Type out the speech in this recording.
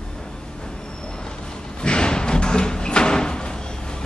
(no speech)